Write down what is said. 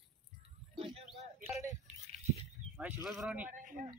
ಮಹೇಶ್ ಹೋಗಿ ಬರೋ ನೀ.